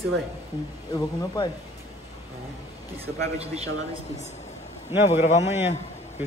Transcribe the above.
Você vai? Eu vou com meu pai. E seu pai vai te deixar lá na Space? Não, eu vou gravar amanhã.